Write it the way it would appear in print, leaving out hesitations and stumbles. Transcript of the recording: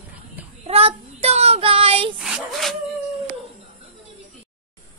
ரத்தம் காய்ஸ்.